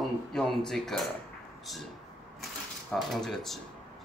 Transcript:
用这个纸，好，用这个纸。